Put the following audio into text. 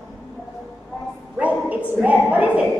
Red. It's red. What is it?